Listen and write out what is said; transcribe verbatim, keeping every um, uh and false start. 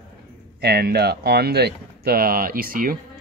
And uh, on the, the E C U,